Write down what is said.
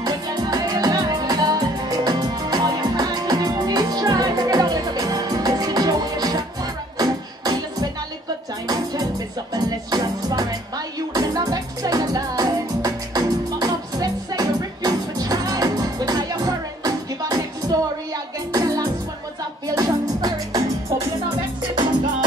When you lie, you lie, you lie. All you had to do is try. Take it down a little bit. The situation warrants. You spend a little time and tell me something less transparent. My youth, me not vex say you lie. My upset say you refuse to try. With higher parents, give a next story again. The last one was a failed transparent. Hope you're not vexed if my God.